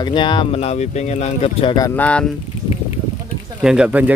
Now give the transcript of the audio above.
Menawi pengen nanggap jaranan ya nggak banyak.